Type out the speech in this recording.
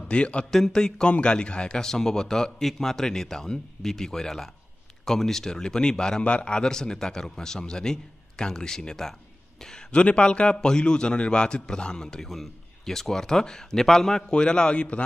मध्ये अत्यन्तै कम गाली खाएका सम्भवतः एकमात्रै नेता हुन् बीपी कोइराला। कम्युनिस्टहरूले पनि बारम्बार आदर्श नेताका रूपमा सम्झने काङ्ग्रेसी नेता, जो नेपालका पहिलो जननिर्वाचित प्रधानमन्त्री हुन्। यसको अर्थ नेपालमा कोइराला अघि।